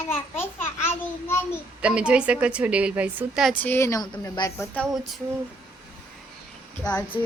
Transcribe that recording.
તમે જોઈ શકો છો, ડેવિલભાઈ સૂતા છે અને હું તમને બહાર બતાવું છું કે આજે.